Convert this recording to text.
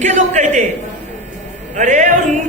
लोग कहते। अरे और।